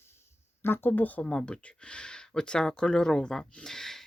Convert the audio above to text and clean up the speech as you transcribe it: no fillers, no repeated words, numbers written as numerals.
На кобохо, мабуть, оця кольорова.